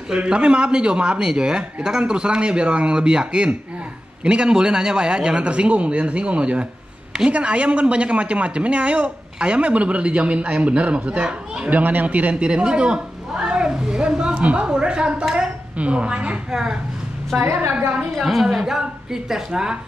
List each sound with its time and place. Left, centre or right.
0.1 s speech: right
11.7 s speech: right; by 14.3 s centre
14.3 s a sound: right
18.1 s a woman's voice: centre